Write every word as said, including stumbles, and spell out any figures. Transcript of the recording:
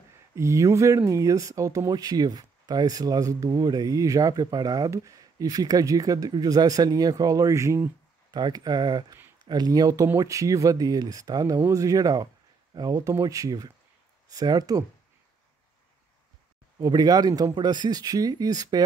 E o verniz automotivo, tá? Esse Lazo Dura aí já preparado. E fica a dica de usar essa linha Colorgin, tá? A, a linha automotiva deles, tá? Não uso geral, a automotiva, certo? Obrigado então por assistir e espero.